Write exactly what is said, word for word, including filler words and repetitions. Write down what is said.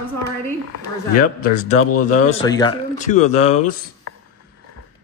Already? Or is that Yep, there's double of those. So you got two of those.